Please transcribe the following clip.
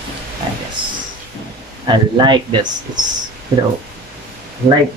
I guess I like this. It's, you know, like.